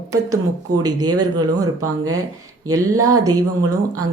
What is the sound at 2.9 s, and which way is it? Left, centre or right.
Speech, right.